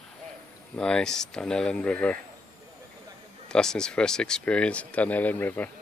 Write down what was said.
Nice Dunnellon River. Dustin's first experience at Dunnellon River.